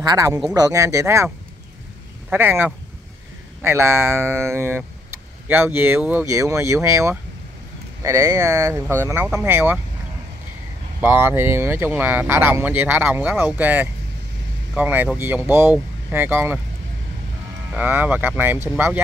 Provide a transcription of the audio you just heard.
Thả đồng cũng được nha anh chị, thấy không? Thấy nó ăn không? Này là rau diệu mà diệu heo á. Này để thường thường người ta nấu tấm heo á. Bò thì nói chung là thả đồng anh chị, thả đồng rất là ok. Con này thuộc về dòng bô, hai con nè. Đó, và cặp này em xin báo giá.